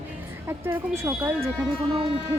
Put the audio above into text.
একটা এরকম সকাল যেখানে কোনো উঠে।